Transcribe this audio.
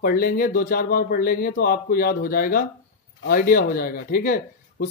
पढ़ लेंगे, 2-4 बार पढ़ लेंगे तो आपको याद हो जाएगा, आइडिया हो जाएगा, ठीक है।